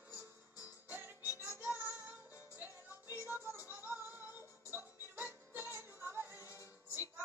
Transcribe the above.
Termina ya, te lo pido por favor, dormir vente de una vez. Si